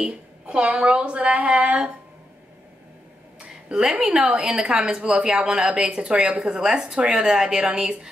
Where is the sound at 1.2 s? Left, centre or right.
Right.